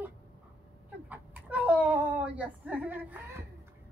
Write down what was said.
Jump. Oh, yes.